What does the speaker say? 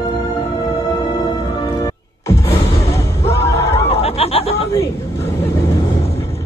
Zombie!